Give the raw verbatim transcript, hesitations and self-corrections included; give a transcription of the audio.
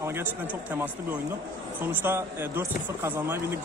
Ama gerçekten çok temaslı bir oyundu. Sonuçta dört sıfır kazanmayı bildik.